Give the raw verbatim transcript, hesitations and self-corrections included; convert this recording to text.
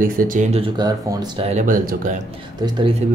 से चेंज हो चुका है और फ़ॉन्ट स्टाइल है बदल चुका है। तो इस तरीके से भी।